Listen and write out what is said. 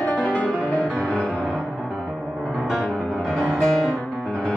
(no speech)